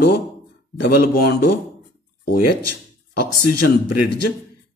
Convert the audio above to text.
Double bond OH, oxygen bridge.